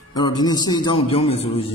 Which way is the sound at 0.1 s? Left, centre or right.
Centre.